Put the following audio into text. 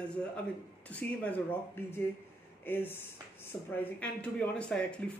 I mean, to see him as a rock DJ is surprising. And to be honest, I actually